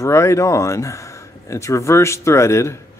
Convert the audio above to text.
Right on. It's reverse threaded.